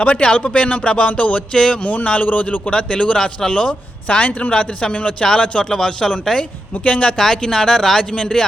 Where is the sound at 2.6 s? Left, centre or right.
Left.